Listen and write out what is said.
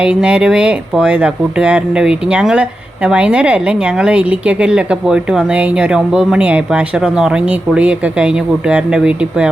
വൈകുന്നേരമേ പോയതാണ് കൂട്ടുകാരന്റെ വീട്ടിൽ. ഞങ്ങൾ വൈകുന്നേരമല്ല, ഞങ്ങൾ ഇല്ലിക്കക്കല്ലിലൊക്കെ പോയിട്ട് വന്നു കഴിഞ്ഞ് ഒരു 9 മണിയായപ്പോൾ അഷറൊന്ന് ഉറങ്ങി കുളിയൊക്കെ കഴിഞ്ഞ് കൂട്ടുകാരന്റെ വീട്ടിൽ പോയി.